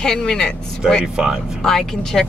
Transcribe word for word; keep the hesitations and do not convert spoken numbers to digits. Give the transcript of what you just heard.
ten minutes. thirty-five. I can check.